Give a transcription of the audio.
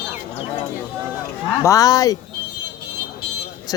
ভাই।